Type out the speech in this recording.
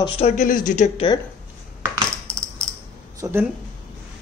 Obstacle is detected, so then.